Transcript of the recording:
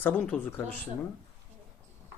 Sabun tozu karışımı.